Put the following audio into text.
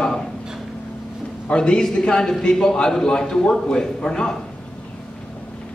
Are these the kind of people I would like to work with or not?